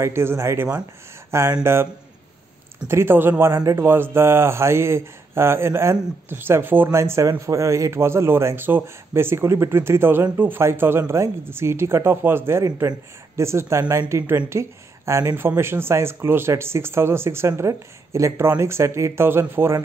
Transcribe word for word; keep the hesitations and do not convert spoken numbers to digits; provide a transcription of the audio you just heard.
It is in high demand, and uh, three thousand one hundred was the high, uh, and, and four nine seven eight was the low rank. So basically between three thousand to five thousand rank, C E T cutoff was there in twenty, this is nineteen twenty, and information science closed at six thousand six hundred, electronics at eight thousand four hundred.